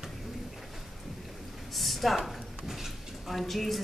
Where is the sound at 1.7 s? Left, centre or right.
Centre.